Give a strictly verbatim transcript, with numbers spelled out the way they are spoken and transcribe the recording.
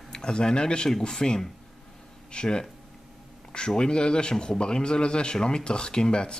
אז האנרגיה של גופים שקשורים זה לזה, שמחוברים זה לזה, שלא מתרחקים בעצמם.